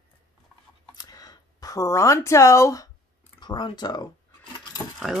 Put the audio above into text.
Pronto. Pronto. I